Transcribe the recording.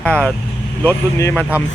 ถ้ารถรุ่นนี้มันทำ